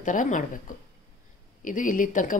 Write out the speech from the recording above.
ಥರ ಮಾಡಬೇಕು. ಇದು ಇಲ್ಲಿ ತನಕ.